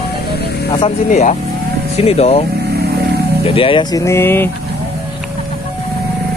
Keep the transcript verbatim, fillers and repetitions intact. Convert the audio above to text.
Hasan sini ya. Sini dong. Jadi ayah sini.